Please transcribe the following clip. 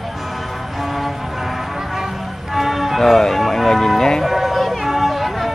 Rồi mọi người nhìn nhé.